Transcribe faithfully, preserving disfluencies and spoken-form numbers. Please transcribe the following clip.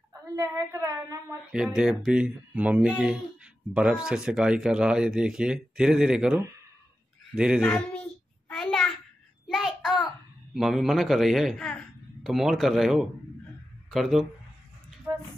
अरे लहक रहा है ना, मत ये देव भी मम्मी की बर्फ से सिकाई कर रहा है। ये देखिए, धीरे धीरे करो, धीरे धीरे। मम्मी मना नहीं ओ। मम्मी मना कर रही है। हाँ। तुम और कर रहे हो, कर दो। बस।